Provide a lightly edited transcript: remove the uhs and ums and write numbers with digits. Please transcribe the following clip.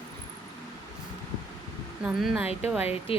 നന്നായിട്ട് വഴറ്റി.